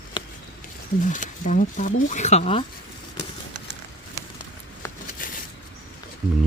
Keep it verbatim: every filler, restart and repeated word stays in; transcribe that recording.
ดังปลาบุขา